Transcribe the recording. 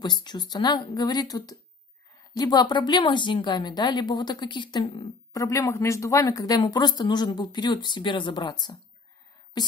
Чувств. Она говорит вот либо о проблемах с деньгами, да, либо вот о каких-то проблемах между вами, когда ему просто нужен был период в себе разобраться.